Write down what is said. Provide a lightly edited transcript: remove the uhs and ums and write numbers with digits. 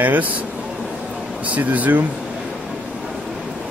Iris. You see the zoom.